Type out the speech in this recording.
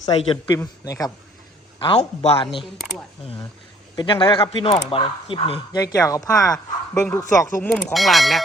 ใส่จนปิมนะครับ เอาบาทนี่ เต็มขวด เป็นยังไงล่ะครับพี่น้องบาดนี้คลิปนี้ยายแก้วกับผ้าเบิ่งทุกซอกทุกมุมของร้านแล้ว